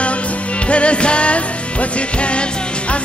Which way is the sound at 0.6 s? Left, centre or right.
Left.